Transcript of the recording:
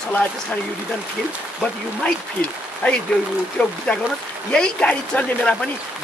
चलायो, त्यस कारण you didn't feel, but you might feel है। त्यो विचार गर्नुहोस्, यही गाडी चल्ने बेला पनि।